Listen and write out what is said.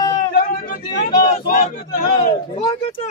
जनक जी का स्वागत है। स्वागत।